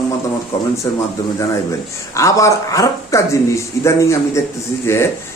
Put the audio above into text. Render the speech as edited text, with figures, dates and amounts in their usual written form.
মতামত কমেন্টসের মাধ্যমে জানাইবেন। আবার আরেকটা জিনিস ইদানিং আমি দেখতেছি যে